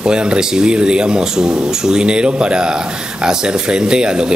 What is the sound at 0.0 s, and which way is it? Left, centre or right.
Speech, centre.